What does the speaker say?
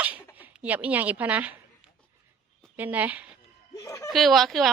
เหยียบอีหยังอีกพะนะ เป็นไง คือว่า